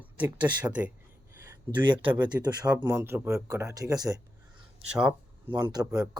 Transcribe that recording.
প্রত্যেকটার সাথে দুই একটা ব্যতীত সব মন্ত্র প্রয়োগ করা, ঠিক আছে? সব মন্ত্র প্রয়োগ।